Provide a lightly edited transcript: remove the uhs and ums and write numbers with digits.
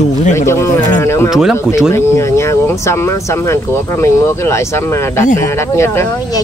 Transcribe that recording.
Nói chung là nếu Củ chuối lắm, củ chuối lắm. Mình nhà uống sâm á, sâm Hàn Quốc á, mình mua cái loại sâm mà đắt nhất đó.